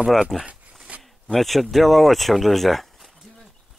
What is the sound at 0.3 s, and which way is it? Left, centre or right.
Speech, centre.